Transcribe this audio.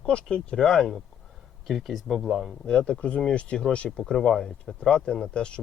Коштують реальну кількість бабла. Я так розумію, що ці гроші покривають витрати на те, щоб